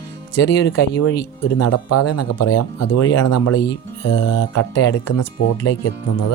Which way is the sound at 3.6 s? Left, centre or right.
Left.